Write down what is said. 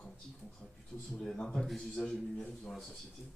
Quantique, on travaille plutôt sur l'impact des usages numériques dans la société.